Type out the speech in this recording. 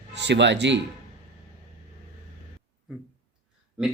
Shivaji.